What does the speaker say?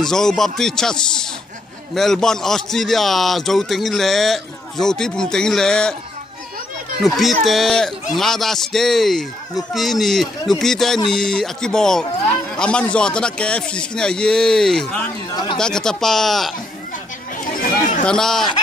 Zo Baptist Church, Melbourne, Australia, Zo teng in le, Zo Tuiphum teng in le, nupite Mother's Day, nupi ni, nupite ni a kibawl a man zaw tana KFC kine ye. Ta ka tapa tana.